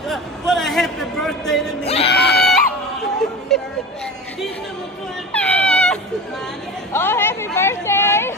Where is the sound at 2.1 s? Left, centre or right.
Left.